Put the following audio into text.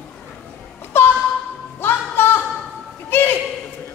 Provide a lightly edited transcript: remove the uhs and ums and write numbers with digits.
4 langkah ke kiri.